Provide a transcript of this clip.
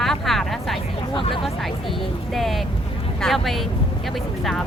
าผ่านะคะสายสีม่วงแล้วก็สายสีแดง แก้วไปศึกษา